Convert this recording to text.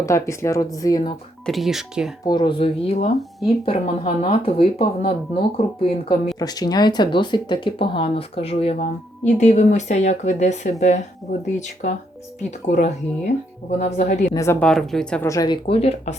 Вода після родзинок трішки порозовіла, і перманганат випав на дно крупинками. Розчиняється досить таки погано, скажу я вам. І дивимося, як веде себе водичка з-під кураги. Вона взагалі не забарвлюється в рожевий колір, а